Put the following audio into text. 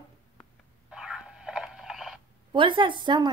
What does that sound like?